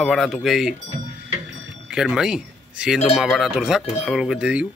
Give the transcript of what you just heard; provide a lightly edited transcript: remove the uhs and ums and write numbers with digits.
Barato que el maíz, siendo más barato el saco, ¿sabes lo que te digo?